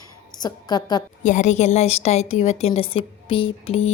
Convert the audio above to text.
ಸಖತ್. ಯಾರಿಗೆಲ್ಲ ಇಷ್ಟ ಆಯಿತು ಇವತ್ತಿನ ರೆಸಿಪಿ, ಪ್ಲೀಸ್.